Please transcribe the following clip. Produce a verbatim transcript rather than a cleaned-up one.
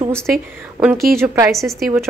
Shoes थे उनकी जो प्राइसेस थी वो।